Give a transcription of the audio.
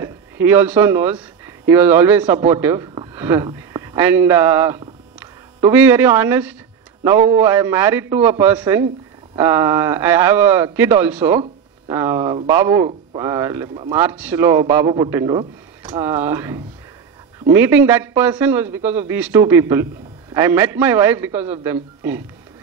He also knows. He was always supportive. And to be very honest, now I am married to a person. I have a kid also. Babu, మార్చ్లో బాబు పుట్టిండు. Meeting that person was because of these two people. I met my wife because of them.